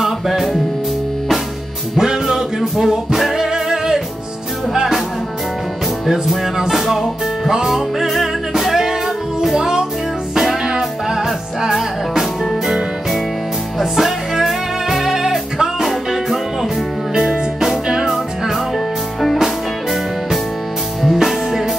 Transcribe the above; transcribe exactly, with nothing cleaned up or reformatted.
My bag, went looking for a place to hide. That's when I saw Carmen the devil walking side by side. I said, hey, Carmen, come on, let's go downtown. He said,